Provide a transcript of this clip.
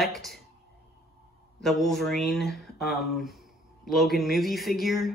The Wolverine Logan movie figure.